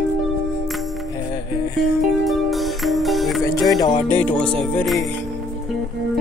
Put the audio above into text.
We've enjoyed our day. It was a very